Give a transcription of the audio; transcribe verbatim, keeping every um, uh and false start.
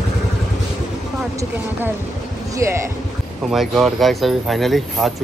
पहुंच चुके हैं घर। ये। Oh my God guys, अभी फाइनली आ चुके।